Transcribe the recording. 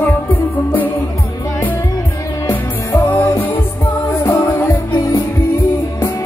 Did it for me. All these boys gonna let me be.